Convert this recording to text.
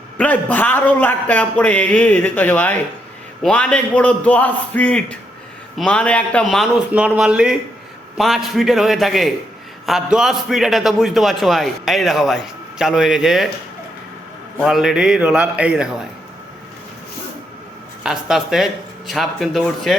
প্রায় 12 লাখ টাকা পড়ে গেছি, দেখতে পাচ্ছ ভাই, অনেক বড় 10 ফিট, মানে একটা মানুষ নর্মালি 5 ফিটের হয়ে থাকে, আর 10 ফিট এটা তো বুঝতে পারছো ভাই। এই দেখো ভাই, চালু হয়ে গেছে অলরেডি রোলার। এই দেখো ভাই, আস্তে আস্তে ছাপ কিন্তু উঠছে।